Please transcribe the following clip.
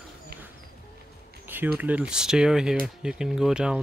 Cute little stair here, you can go down.